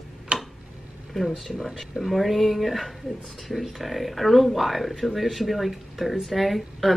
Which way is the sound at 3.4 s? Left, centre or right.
Centre.